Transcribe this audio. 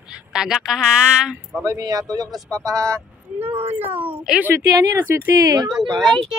Taga ka ha. Bye-bye, Mia. Tuyok na si Papa ha. No. Ay, sweetie, ani ra sweetie. Want to uban?